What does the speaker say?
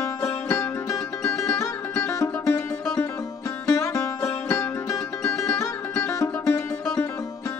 (no speech)